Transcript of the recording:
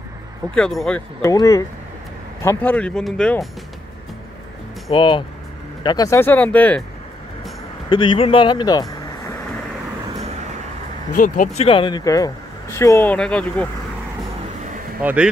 복귀하도록 하겠습니다. 오늘 반팔을 입었는데요. 와, 약간 쌀쌀한데 그래도 입을만 합니다. 우선 덥지가 않으니까요. 시원해가지고. 내일.